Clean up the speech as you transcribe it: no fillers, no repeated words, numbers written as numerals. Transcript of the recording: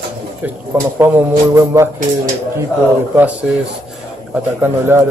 Cuando jugamos muy buen básquet de equipo, de pases, atacando el aro.